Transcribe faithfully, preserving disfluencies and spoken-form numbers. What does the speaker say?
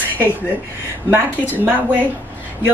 Say that my kitchen, my way. Your